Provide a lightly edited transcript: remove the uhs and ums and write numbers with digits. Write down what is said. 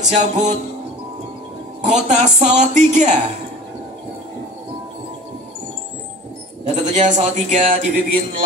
Cabut Kota Salatiga. Dan tentunya Salatiga dipimpin.